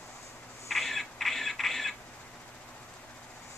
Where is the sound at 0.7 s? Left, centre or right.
Centre.